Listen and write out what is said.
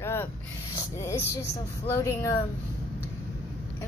Up. It's just a floating.